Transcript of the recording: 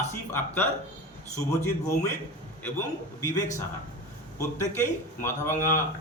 আসিফ আক্তার, শুভজিৎ ভৌমিক এবং বিবেক সাহা প্রত্যেকেই মাথাভাঙা।